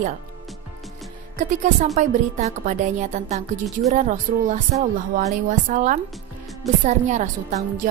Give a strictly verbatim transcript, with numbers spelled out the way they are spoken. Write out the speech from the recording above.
Ketika sampai berita kepadanya tentang kejujuran Rasulullah Shallallahu Alaihi Wasallam, besarnya rasa tanggung jawab.